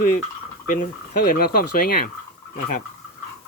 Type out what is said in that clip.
คือเป็นเขาเอ่นว่าความสวยงามนะครับ